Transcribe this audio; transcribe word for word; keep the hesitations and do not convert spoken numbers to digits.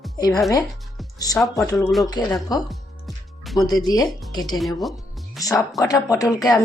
এইভাবে সব পটলগুলোকে দেখো মধ্যে দিয়ে কেটে নেব। সব কটা পটলকে আমি।